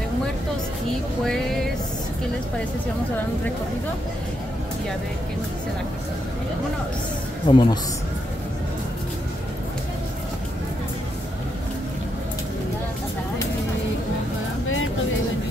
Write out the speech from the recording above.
De Muertos y pues, ¿qué les parece si vamos a dar un recorrido y a ver qué nos dice la gente? ¡Vámonos! Vámonos. Como pueden ver, todavía hay.